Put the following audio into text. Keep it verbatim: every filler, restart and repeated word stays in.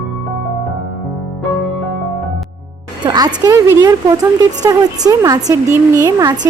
তো আজকের এই ভিডিওর প্রথম টিপসটা হচ্ছে মাছের ডিম নিয়ে। মাছের